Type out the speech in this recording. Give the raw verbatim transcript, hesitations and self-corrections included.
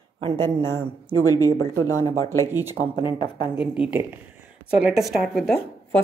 And then uh, you will be able to learn about like each component of tongue in detail. So let us start with the first.